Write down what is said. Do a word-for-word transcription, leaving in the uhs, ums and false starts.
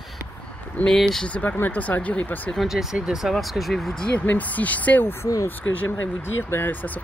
Mais je sais pas combien de temps ça va durer parce que quand j'essaye de savoir ce que je vais vous dire, même si je sais au fond ce que j'aimerais vous dire, ben ça sort.